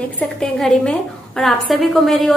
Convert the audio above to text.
देख सकते हैं घड़ी में। और आप सभी को मेरी।